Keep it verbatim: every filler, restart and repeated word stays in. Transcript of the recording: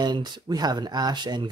And we have an Ash and